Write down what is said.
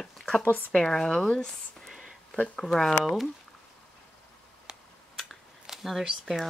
A couple sparrows. Put grow. Another sparrow.